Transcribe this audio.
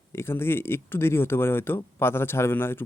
এখান থেকে একটু দেরি হতে পারে, হয়তো পাতাটা ছাড়বে না একটু।